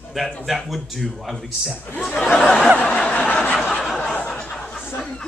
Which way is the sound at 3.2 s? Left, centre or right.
Left.